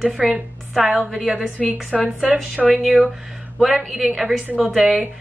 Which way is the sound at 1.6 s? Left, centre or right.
Centre.